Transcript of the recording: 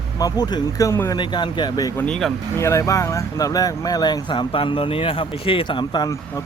มาพูดถึงเครื่องมือในการแกะเบรกวันนี้ก่อน มีอะไรบ้างนะอันดับแรกแม่แรง 3 ตันตัวนี้นะครับไอเค3ตันเรา